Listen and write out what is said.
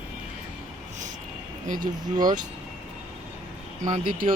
এই যে ভিউয়ার্স, মাদিটিও।